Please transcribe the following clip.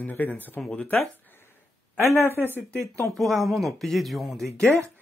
D'un certain nombre de taxes. Elle a fait accepter temporairement d'en payer durant des guerres.